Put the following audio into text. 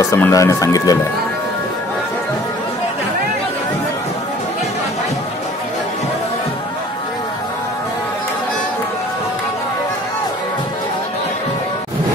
मंडळाने सांगितलेलं आहे.